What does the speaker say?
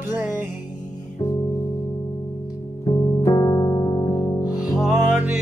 Blame. Hardly.